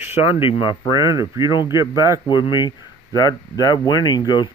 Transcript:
Sunday, my friend. If you don't get back with me, that winning goes